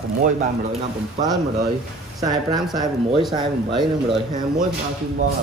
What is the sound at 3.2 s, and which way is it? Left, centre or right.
Speech, centre.